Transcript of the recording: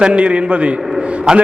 தண்ணீர் என்பது. அந்த